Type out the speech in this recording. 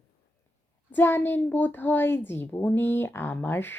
জানেন বোধহয় জীবনে আমার।